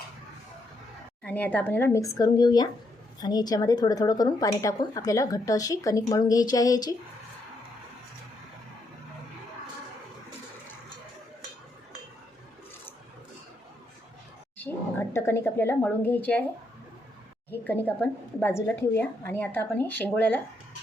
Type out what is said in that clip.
आणि आता आपण याला मिक्स करून घेऊया आणि याच्यामध्ये थोडं थोडं करून पाणी टाकून आपल्याला घट्ट अशी कणिक मळून घ्यायची आहे याची. अशी घट्ट कणिक आपल्याला मळून घ्यायची आहे. हे कणिक आपण बाजूला ठेवूया आणि आता आपण हे शेंगोळ्याला.